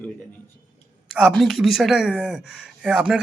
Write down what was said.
জানিয়েছি। আপনি কি বিষয়টা আপনার?